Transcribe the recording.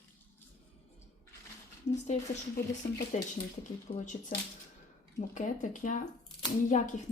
Мені здається, що буде симпатичний такий получиться букетик. Я ніяких